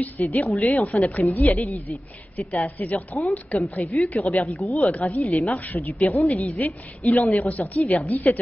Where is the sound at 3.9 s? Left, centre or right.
Left.